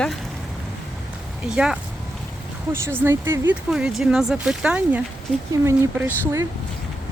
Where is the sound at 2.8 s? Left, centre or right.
Centre.